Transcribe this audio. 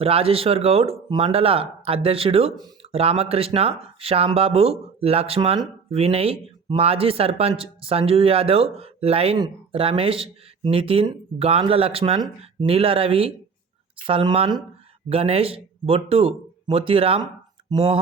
రాజేశ్వర్ గౌడ్, మండల అధ్యక్షుడు రామకృష్ణ, శ్యాంబాబు, లక్ష్మణ్, వినయ్, మాజీ సర్పంచ్ సంజీవ్ యాదవ్, లైన్ రమేష్, నితిన్, గాండ్ల లక్ష్మణ్, నీలరవి, సల్మాన్, గణేష్, బొట్టు మోతీరామ్, మోహన్.